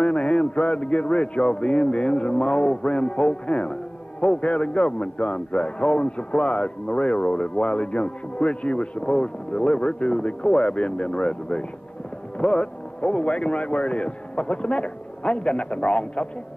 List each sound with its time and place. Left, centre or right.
0.0 s a man's voice: left